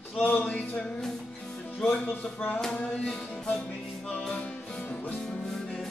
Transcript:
Slowly turned to joyful surprise, she hugged me hard and whispered.